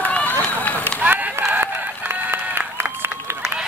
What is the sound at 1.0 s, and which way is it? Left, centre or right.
Run, right.